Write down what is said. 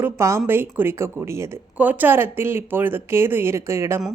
ஒரு பாம்பை குறிக்கக்கூடியது. கோச்சாரத்தில் இப்பொழுது கேது இருக்க இடமும்.